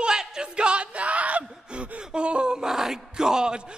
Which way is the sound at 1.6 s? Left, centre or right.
Right.